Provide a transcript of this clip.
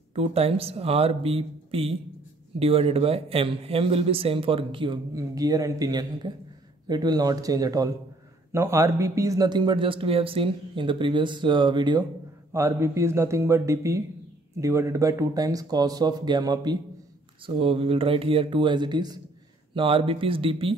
2 times RBP divided by M. M will be same for gear and pinion. Okay, so it will not change at all. Now RBP is nothing but, just we have seen in the previous video, RBP is nothing but DP divided by 2 times cos of gamma P. So we will write here 2 as it is. Now RBP is DP.